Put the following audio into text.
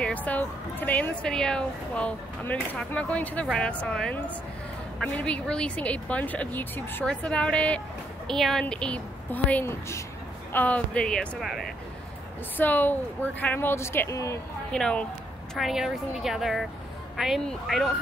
Here. So today in this video, well, I'm going to be talking about going to the Renaissance. I'm going to be releasing a bunch of YouTube shorts about it and a bunch of videos about it. So we're kind of all just getting, you know, trying to get everything together. I don't